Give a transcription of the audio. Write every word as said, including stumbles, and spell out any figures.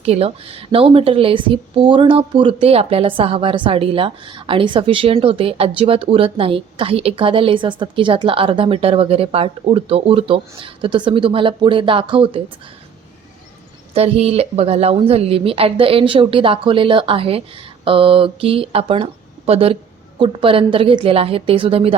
केलं. नऊ मीटर लेस ही पूर्ण पुरते आपल्याला सहावार साडीला आणि सफिशियंट होते, अजिबात उरत नाही. काही एखाद्या लेस असतात की ज्यातला अर्धा मीटर वगैरे पार्ट उडतो उरतो, तर तसं मी तुम्हाला पुढे दाखवतेच. तर ही बघा लावून झालेली. मी at the end शेवटी दाखवलेलं आहे की आपण पदर कुठपर्यंत घेतलेला आहे ते सुद्धा मी.